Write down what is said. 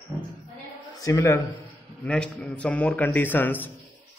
Similar, next some more conditions.